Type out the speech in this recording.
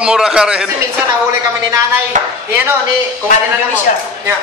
Mura ka rin. Kasi minsan nahuli kami ni nanay. Ni ano, ni kung kilala mo. Indonesia. Yeah.